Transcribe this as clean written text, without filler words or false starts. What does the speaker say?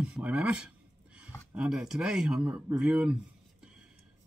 I'm Emmett, and today I'm reviewing